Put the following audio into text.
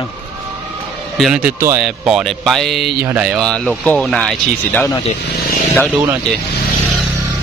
Giờ nên từ tuổi bỏ để bay giờ để logo này chỉ gì đó nó chị, đó đủ nó chị.